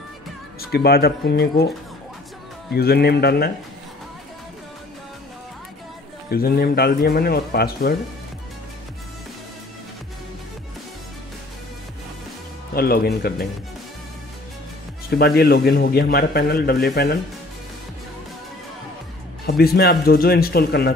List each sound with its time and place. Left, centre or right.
0.6 s a man's voice: left
2.7 s a man's voice: left
6.3 s a man's voice: left
12.7 s a man's voice: left
15.0 s a man's voice: left
19.4 s a man's voice: left